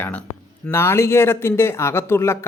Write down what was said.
നാളികേരത്തിന്റെ അകത്തുള്ള.